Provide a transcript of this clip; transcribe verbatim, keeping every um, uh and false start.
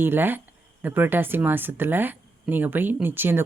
இந்த புரட்டாசி மாதத்தில் நீங்கள் போய் நிச்சயம் இந்த.